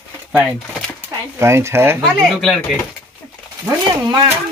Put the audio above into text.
Pant. Pant है। Blue colour के।